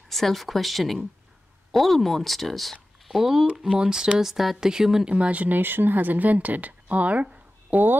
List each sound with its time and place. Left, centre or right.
0.1 s speech: centre
5.1 s speech: right
5.6 s speech: right
7.7 s speech: right